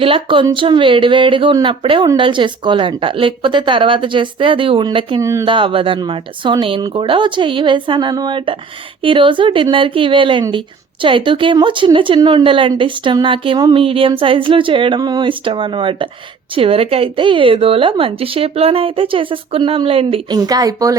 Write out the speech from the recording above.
ఇలా కొంచెం వేడివేడిగా ఉన్నప్పుడే ఉండలు చేసుకోవాలంట, లేకపోతే తర్వాత చేస్తే అది ఉండ కింద అవ్వదన్నమాట. సో నేను కూడా ఓ చెయ్యి వేసాను అనమాట. ఈరోజు డిన్నర్కి ఇవేలేండి. చైతుకేమో చిన్న చిన్న ఉండలంటే ఇష్టం, నాకేమో మీడియం సైజులో చేయడము ఇష్టం అనమాట. చివరికైతే ఏదోలా మంచి షేప్లోనే అయితే చేసేసుకున్నాంలేండి. ఇంకా అయిపోలేదు.